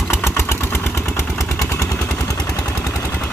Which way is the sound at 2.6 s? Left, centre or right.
Left.